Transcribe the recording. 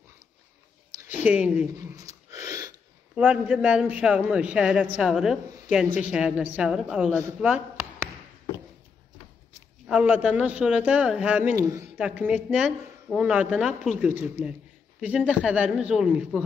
Hüseynli. Bunlar indi mənim uşağımı şəhərə çağırıb, Gəncə şəhərinə çağırıb aldadıblar. Aldadandan sonra da həmin dokumentlə onun adına pul götürüblər. Bizim də xəbərimiz olmayıb bu.